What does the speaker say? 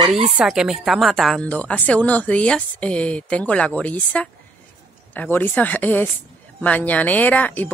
Coriza que me está matando. Hace unos días tengo la coriza. La coriza es mañanera y